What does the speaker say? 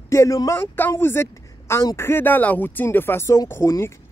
Tellement quand vous êtes ancré dans la routine de façon chronique,